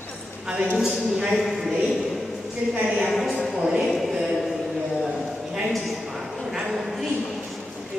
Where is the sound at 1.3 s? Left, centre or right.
Centre.